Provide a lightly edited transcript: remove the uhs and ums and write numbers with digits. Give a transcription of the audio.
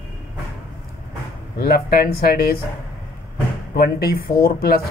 Left hand side is 24 plus